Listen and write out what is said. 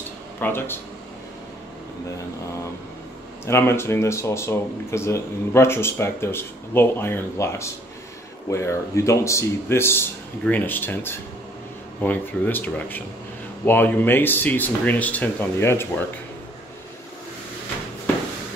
Projects. And then, and I'm mentioning this also because in retrospect, there's low iron glass where you don't see this greenish tint going through this direction. While you may see some greenish tint on the edge work,